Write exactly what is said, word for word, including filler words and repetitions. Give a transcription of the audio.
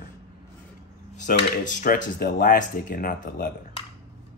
So it stretches the elastic and not the leather.